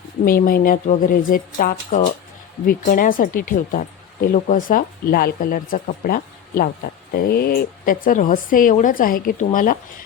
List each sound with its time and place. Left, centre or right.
0.3 s speech: left